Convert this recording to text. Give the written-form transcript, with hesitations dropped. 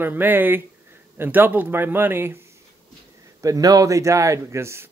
May and doubled my money. But no, they died because